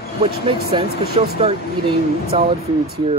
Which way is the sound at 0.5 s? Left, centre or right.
Centre.